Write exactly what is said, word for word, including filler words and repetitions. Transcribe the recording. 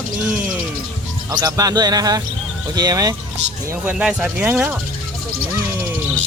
นี่ เอากลับบ้านด้วยนะคะ โอเคไหมนี่น้องเฟิร์นได้สัตว์เลี้ยงแล้ว นี่